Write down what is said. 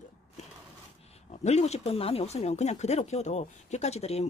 늘리고 싶은 마음이 없으면 그냥 그대로 키워도 곁가지들이.